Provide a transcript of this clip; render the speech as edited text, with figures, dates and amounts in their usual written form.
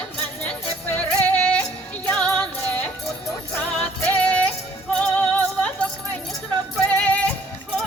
Мене не бери, я не буду жати, холодок мені зроби.